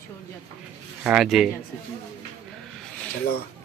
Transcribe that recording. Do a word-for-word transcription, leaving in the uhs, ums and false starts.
हाँ जी। चलो।